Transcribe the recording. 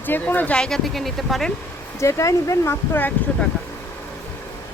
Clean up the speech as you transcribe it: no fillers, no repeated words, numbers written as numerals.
যে কোনো জায়গা থেকে নিতে পারেন, যেটাই নেবেন মাত্র 100 টাকা।